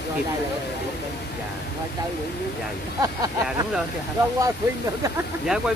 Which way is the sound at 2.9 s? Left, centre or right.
Centre.